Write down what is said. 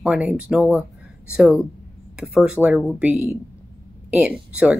My name's Nola, so the first letter would be N. So I